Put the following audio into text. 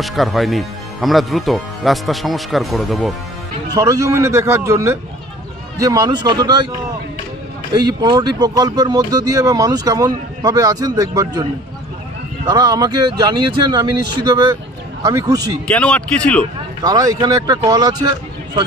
সংস্কার হয়নি। আমরা দ্রুত রাস্তা সংস্কার করে দেব। সরজমিনে দেখার জন্যে যে মানুষ কতটাই এই 15টি প্রকল্পের মধ্য দিয়ে বা মানুষ কেমনভাবে আছেন দেখবার জন্যে তারা আমাকে জানিয়েছেন। আমি নিশ্চিতভাবে আমি খুশি। কেন আটকে ছিল? তারা এখানে একটা কল আছে।